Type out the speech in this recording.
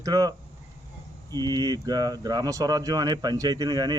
ఈ గ్రామ స్వరాజ్యం అనే పంచాయతీని కానీ